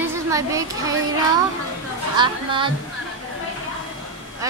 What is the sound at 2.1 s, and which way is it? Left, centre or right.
Speech, centre.